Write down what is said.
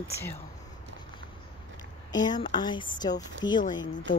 To? Am I still feeling the